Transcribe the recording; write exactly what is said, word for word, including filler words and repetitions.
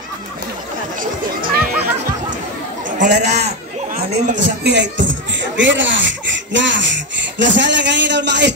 Kolera, ano yung magsabi itu? Mira, na, nasala kanina maayo.